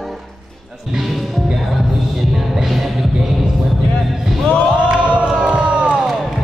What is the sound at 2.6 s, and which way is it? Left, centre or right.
Music, centre.